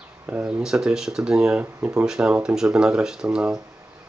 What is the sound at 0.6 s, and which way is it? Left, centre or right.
Speech, centre.